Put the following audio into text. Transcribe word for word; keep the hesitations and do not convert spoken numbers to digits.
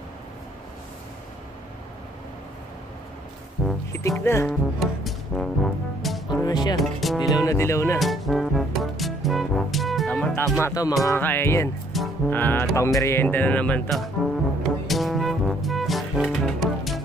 Hitik na. Ano na siya? Dilaw na dilaw na. Tama-tama to mga kaayan. At pang merienda na naman to.